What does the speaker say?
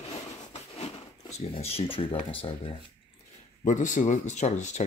Just getting that shoe tree back inside there. But let's try to just check.